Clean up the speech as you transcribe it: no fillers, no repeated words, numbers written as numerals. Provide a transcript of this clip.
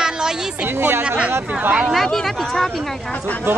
120 คนนะคะ แบ่งหน้าที่รับผิดชอบยังไงคะ?